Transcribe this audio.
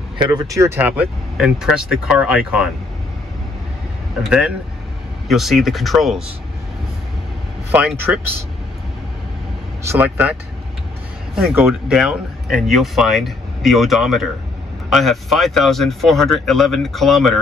Head over to your tablet and press the car icon. And then you'll see the controls. Find trips, select that, and go down and you'll find the odometer. I have 5,411 kilometers.